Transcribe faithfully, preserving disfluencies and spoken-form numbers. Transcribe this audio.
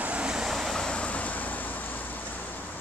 (no speech)